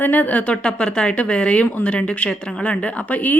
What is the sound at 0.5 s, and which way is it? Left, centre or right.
A woman's voice, centre.